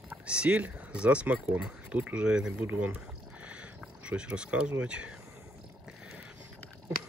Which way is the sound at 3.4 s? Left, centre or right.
Centre.